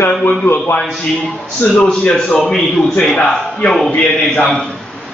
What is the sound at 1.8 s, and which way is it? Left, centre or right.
A man's voice, centre.